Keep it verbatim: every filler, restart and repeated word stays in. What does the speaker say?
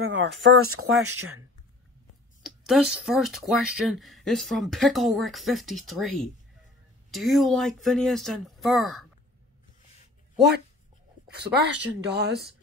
Our first question. This first question is from Pickle Rick fifty-three. Do you like Phineas and Ferb? What? Sebastian does.